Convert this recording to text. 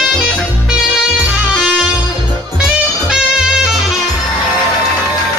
(no speech)